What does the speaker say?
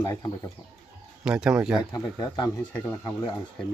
Nai thangbaikha bo. Nai thangbaikha. Nai thangbaikha, tam hin cycle kha bole ang sai.